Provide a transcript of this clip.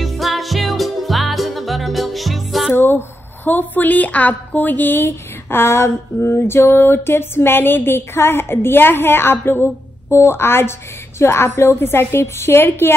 So hopefully आपको ये जो टिप्स मैंने दिया है आप लोगों को आज, जो आप लोगों के साथ टिप्स शेयर किया।